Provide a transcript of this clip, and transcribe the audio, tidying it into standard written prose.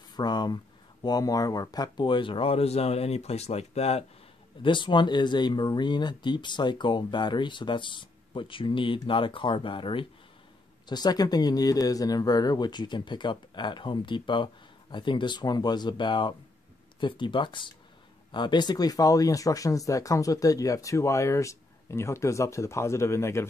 from Walmart or Pep Boys or AutoZone, any place like that. This one is a marine deep cycle battery, so that's what you need, not a car battery. The second thing you need is an inverter, which you can pick up at Home Depot. I think this one was about 50 bucks. Basically, follow the instructions that comes with it. You have two wires, and you hook those up to the positive and negative.